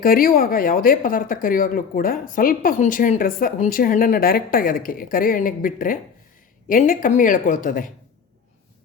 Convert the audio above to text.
ಕರಿಯುವಾಗ, ಯಾವುದೇ ಪದಾರ್ಥ ಕರಿಯುವಾಗಲೂ ಕೂಡ ಸ್ವಲ್ಪ ಹುಣಸೆಹಣ್ಣು ರಸ, ಹುಣಸೆ ಹಣ್ಣನ್ನು ಡೈರೆಕ್ಟಾಗಿ ಅದಕ್ಕೆ ಕರಿಯೋ ಎಣ್ಣೆಗೆ ಬಿಟ್ಟರೆ ಎಣ್ಣೆ ಕಮ್ಮಿ ಎಳ್ಕೊಳ್ತದೆ.